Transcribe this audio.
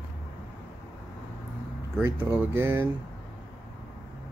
Great throw again.